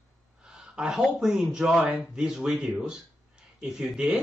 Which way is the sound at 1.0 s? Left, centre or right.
Centre.